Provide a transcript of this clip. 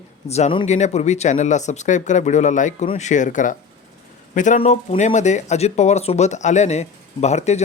जाणून घेण्यापूर्वी चॅनलला सबस्क्राईब करा, व्हिडिओला लाईक करून शेअर करा. मित्रांनो, पुण्यामध्ये अजित पवार सोबत आल्याने भारतीय